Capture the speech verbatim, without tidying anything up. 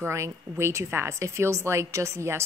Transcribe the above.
Growing way too fast. It feels like just yesterday.